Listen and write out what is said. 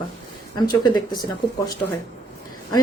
আমি চোখে দেখতেছি না, খুব কষ্ট হয়। আমি।